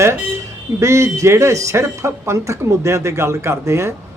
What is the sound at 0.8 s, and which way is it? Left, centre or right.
Speech, right.